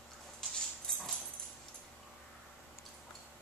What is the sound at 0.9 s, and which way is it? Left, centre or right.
Dog, centre.